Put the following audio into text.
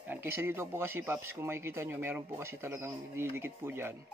Yan, kaysa dito po kasi, Paps, kung makikita nyo, meron po kasi talagang didikit po dyan.